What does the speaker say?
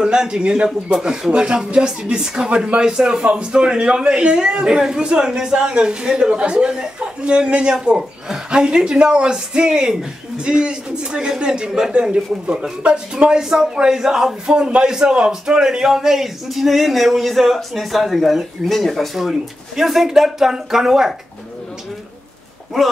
Yonna nti ngenda kubba kasooli. But I've just discovered myself, I'm stolen your maize. Naye bwe ntuuse wano nesanga nendaba kasooli nemenyako. I didn't know I was stealing. Nti nsitegedde nti mbadde ndi kubba kasooli. But to my surprise, I've found myself, I've stolen your maize. Nti naye neewunyiza nesanze nga mmenya kasooli. You think that can work?